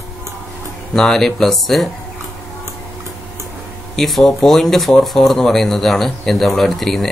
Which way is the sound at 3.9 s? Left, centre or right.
Centre.